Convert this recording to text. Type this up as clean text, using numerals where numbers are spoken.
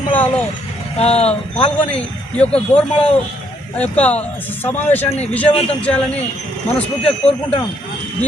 గోర్మలాలో పాల్గొని ఈ యొక్క గోర్మలా యొక్క సమావేశాన్ని విజయవంతం చేయాలని మనస్ఫూర్తిగా కోరుకుంటున్నాం.